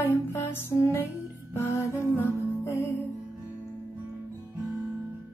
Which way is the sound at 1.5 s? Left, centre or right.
Left.